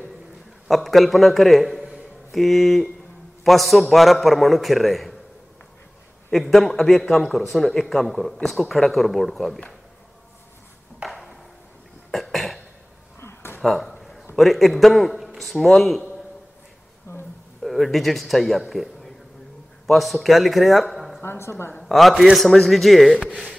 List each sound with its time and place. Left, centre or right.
0.7 s a man's voice: centre
6.3 s a man's voice: centre
11.1 s ping: centre
12.1 s cough: centre
13.2 s a sound: left
13.6 s a sound: centre
14.3 s a man's voice: centre
17.1 s a sound: left
17.6 s a man's voice: centre
21.2 s a woman's voice: left
21.8 s a man's voice: centre